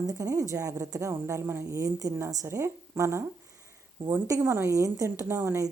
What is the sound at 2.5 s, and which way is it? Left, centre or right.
Speech, right.